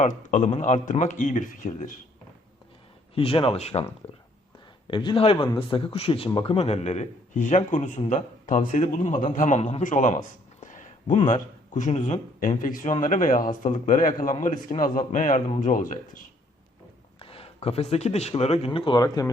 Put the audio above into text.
Alımını arttırmak iyi bir fikirdir. Hijyen alışkanlıkları. Evcil hayvanınız saka kuşu için bakım önerileri hijyen konusunda tavsiyede bulunmadan tamamlanmış olamaz. Bunlar kuşunuzun enfeksiyonlara veya hastalıklara yakalanma riskini azaltmaya yardımcı olacaktır. Kafesteki dışkıları günlük olarak temizlemek.